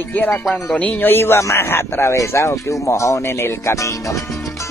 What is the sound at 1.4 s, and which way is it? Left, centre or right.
Speech, left.